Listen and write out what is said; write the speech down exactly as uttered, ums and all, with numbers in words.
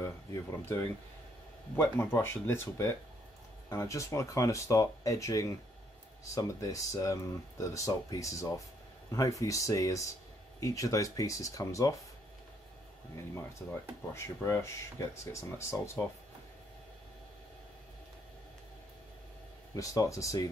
View of what I'm doing. Wet my brush a little bit, and I just want to kind of start edging some of this, um, the, the salt pieces off, and hopefully you see as each of those pieces comes off. Again, you might have to like brush your brush, get, get some of that salt off. You'll start to see